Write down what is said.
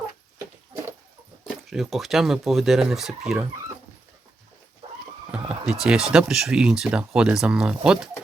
Що його когтями повидерене все піра. Ага, дивіться, я сюди прийшов, і він сюди ходить за мною. От.